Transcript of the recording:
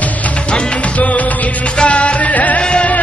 हमको इनकार है।